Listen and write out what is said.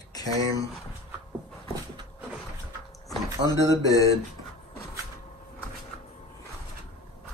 Came from under the bed.